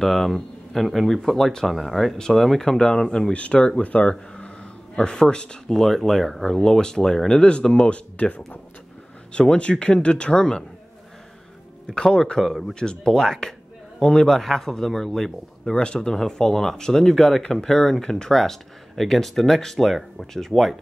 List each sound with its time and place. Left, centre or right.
0.0 s a man's voice: centre
3.3 s speech: left
11.9 s speech: centre
12.4 s speech: centre
12.7 s speech: centre
15.7 s speech: centre